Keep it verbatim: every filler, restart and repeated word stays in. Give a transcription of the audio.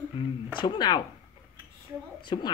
Ừ, súng đâu? Súng. Súng.